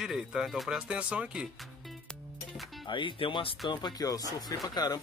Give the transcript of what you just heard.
Direito, tá? Então presta atenção aqui. Aí tem umas tampas aqui, ó. Eu sofri pra caramba.